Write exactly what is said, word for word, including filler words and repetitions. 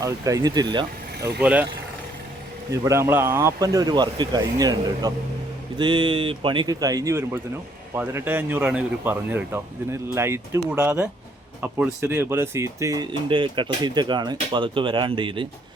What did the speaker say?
അത് കഴിഞ്ഞിട്ടില്ല. അതുപോലെ ഇവിടെ നമ്മൾ ആപ്പന്റെ ഒരു വർക്ക് കഴിഞ്ഞിട്ടുണ്ട് കേട്ടോ. ഇത് പണിയൊക്കെ കഴിഞ്ഞ് വരുമ്പോഴത്തേനും പതിനെട്ട് അഞ്ഞൂറാണ് ഇവർ പറഞ്ഞത് കേട്ടോ. ഇതിന് ലൈറ്റ് കൂടാതെ അപ്പോൾസ്റ്ററി, അതുപോലെ സീറ്റിന്റെ കട്ട സീറ്റൊക്കെ ആണ്. അപ്പോൾ അതൊക്കെ വരാണ്ട് ഇതിൽ.